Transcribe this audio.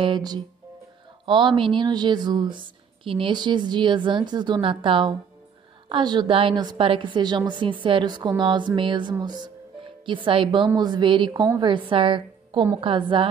Ó Menino Jesus, que nestes dias antes do Natal, ajudai-nos para que sejamos sinceros com nós mesmos, que saibamos ver e conversar como casais.